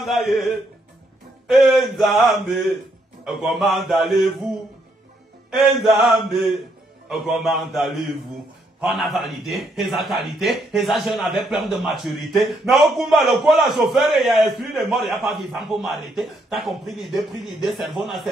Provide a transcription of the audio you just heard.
Ngai e Nzambe, comment allez-vous? E Nzambe, comment allez-vous? On a validé, eza qualité, eza jeune avec plein de maturité. Naokumba lokola chauffeur ya esprit de mort, ya pas vivant pour m'arrêter. T'as compris l'idée, pris l'idée, cerveau na.